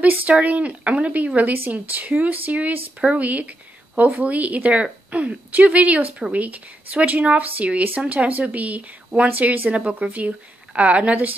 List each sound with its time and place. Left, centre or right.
0.0 s a woman's voice: right